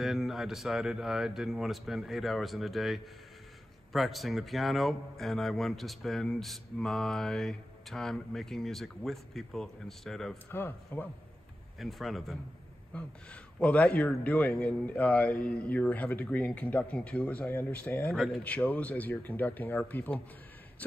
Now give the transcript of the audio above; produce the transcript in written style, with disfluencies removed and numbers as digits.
Then I decided I didn't want to spend 8 hours in a day practicing the piano, and I wanted to spend my time making music with people instead of in front of them. Wow. Well, that you're doing, and you have a degree in conducting too, as I understand, Correct. And it shows as you're conducting our people.